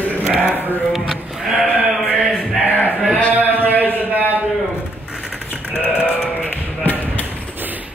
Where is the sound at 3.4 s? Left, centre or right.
Right.